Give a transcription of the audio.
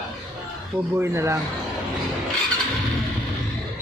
Bubuuin na lang.